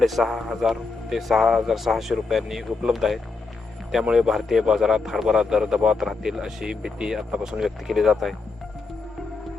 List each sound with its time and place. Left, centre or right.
0.0 s speech: centre
7.9 s speech: centre